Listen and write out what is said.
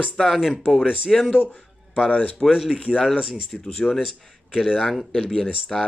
Están empobreciendo para después liquidar las instituciones que le dan el bienestar.